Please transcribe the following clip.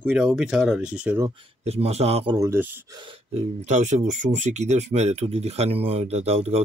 კვირაობით არ არის ისე, რომ ეს მასა აყროლდეს, თავისებურ სუნს იკიდებს მერე თუ დიდი ხანი და დავდგავ.